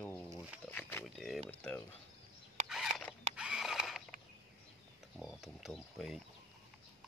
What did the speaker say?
អូទៅរួចទេបើទៅថ្មធំធំពេក។